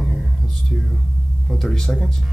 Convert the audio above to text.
Here, let's do 130 seconds.